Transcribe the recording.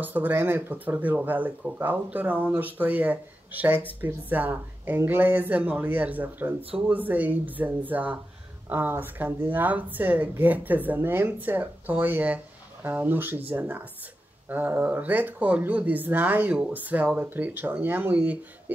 Prosto vreme je potvrdilo velikog autora, ono što je Šekspir za Engleze, Molijer za Francuze, Ibsen za Skandinavce, Goethe za Nemce, to je Nušić za nas. Retko ljudi znaju sve ove priče o njemu i